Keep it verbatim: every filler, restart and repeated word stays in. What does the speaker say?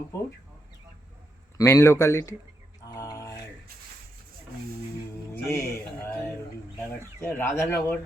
পুর। Main locality? আর উম, ইয়ে আর ব্যাপারটা রাধানগর।